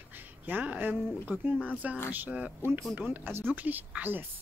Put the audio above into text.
Ja, Rückenmassage und, und, und. Also wirklich alles.